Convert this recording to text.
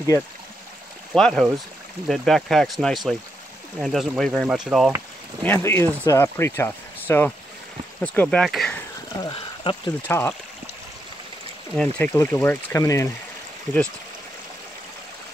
Get flat hose that backpacks nicely and doesn't weigh very much at all, and is pretty tough. So let's go back up to the top and take a look at where it's coming in. You just